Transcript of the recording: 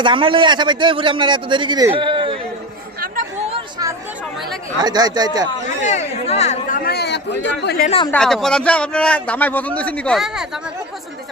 জামাই লই আসা পাইতে হইব, আপনারা এত দেরি কি রে? আমরা ভোর সাজতে সময় লাগে। আচ্ছা আচ্ছা আচ্ছা। আচ্ছা প্রধান সাহেব, আপনারা জামাই পছন্দ হয়েছে নি? হ্যাঁ, জামাই খুব পছন্দ।